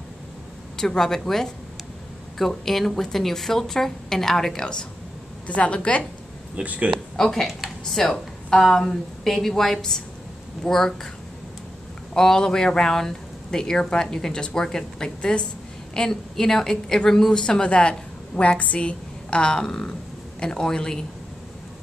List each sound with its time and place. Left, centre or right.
0.7 s speech: centre
5.5 s a woman's voice: left
6.5 s speech: right
7.2 s speech: centre
12.1 s a woman's voice: centre